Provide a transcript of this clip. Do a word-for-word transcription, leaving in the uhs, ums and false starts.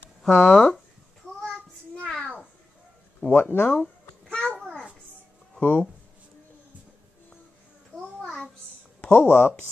Huh? Pull-ups now. What now? Power-ups. Who? Pull-ups. Pull-ups?